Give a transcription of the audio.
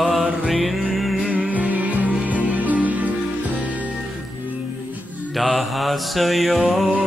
Rin. Daha sayo.